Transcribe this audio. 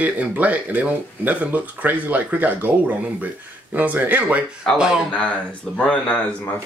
And black, and they don't, nothing looks crazy like Chris got gold on them, but you know what I'm saying? Anyway, I like the nines. LeBron nines is my